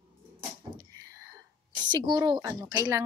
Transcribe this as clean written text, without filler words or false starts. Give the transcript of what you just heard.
Siguro, ano, kailangan.